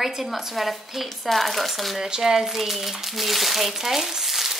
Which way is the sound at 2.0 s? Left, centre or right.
Centre.